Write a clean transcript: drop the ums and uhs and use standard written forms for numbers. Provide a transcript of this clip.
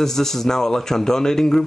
Since this is now electron donating group,